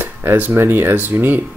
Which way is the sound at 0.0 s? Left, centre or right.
Right.